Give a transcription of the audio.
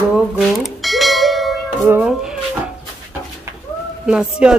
Go, go, go. Una see all.